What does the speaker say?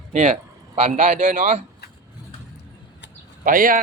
เนี่ย ปั่นได้ด้วยเนาะ ไปยัง